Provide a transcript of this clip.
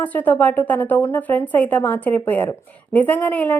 మాస్టర్తో పాటు తనతో ఉన్న ఫ్రెండ్స్ సైతం ఆశ్చర్యపోయారు. నిజంగానే ఇలాంటి.